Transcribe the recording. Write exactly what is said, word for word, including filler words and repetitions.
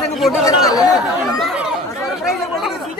Photo.